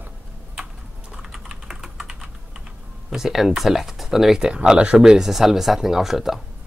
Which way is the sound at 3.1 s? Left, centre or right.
Centre.